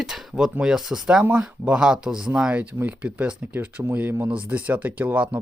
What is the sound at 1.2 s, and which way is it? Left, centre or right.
Speech, right.